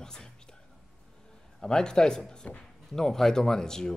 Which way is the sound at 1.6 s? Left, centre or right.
Centre.